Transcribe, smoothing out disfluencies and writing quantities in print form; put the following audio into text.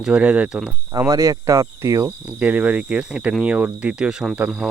ঝরে যেত না। আমারই একটা আত্মীয় ডেলিভারি কেস, এটা নিয়ে ওর দ্বিতীয় সন্তান হওয়া।